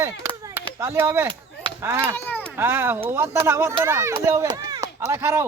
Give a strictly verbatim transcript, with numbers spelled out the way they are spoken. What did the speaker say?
তালি হবে। হ্যাঁ হ্যাঁ হ্যাঁ, ও না, না, তালি হবে। আলা খারাও।